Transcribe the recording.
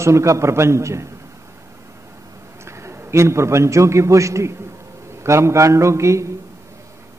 उनका प्रपंच है। इन प्रपंचों की पुष्टि, कर्मकांडों की।